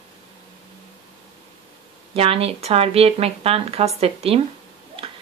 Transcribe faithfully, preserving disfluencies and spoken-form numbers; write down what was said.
Yani terbiye etmekten kastettiğim